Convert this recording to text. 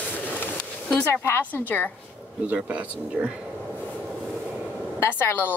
Who's our passenger? Who's our passenger? That's our little